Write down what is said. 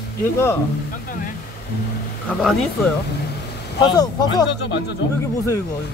얘가 단단해. 가만히 있어요. 화석, 화석. 만져줘, 만져줘. 여기 보세요, 이거.